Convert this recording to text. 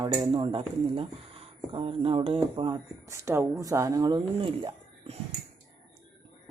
അവിടെയൊന്നും ഉണ്ടാക്കുന്നില്ല. കാരണം അവിടെ സ്റ്റൗവും സാധനങ്ങളൊന്നുമില്ല.